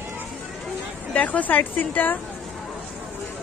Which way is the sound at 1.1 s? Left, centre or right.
Centre.